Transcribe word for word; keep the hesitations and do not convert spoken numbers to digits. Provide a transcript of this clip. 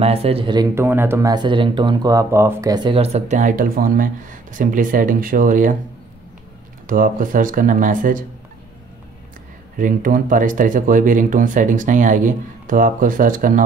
Message ringtone है, तो message ringtone को आप ऑफ़ कैसे कर सकते हैं आईटेल फ़ोन में। तो simply setting show हो रही है, तो आपको सर्च करना है मैसेज रिंगटोन पर। इस तरह से कोई भी रिंगटोन सेटिंग्स नहीं आएगी, तो आपको सर्च करना।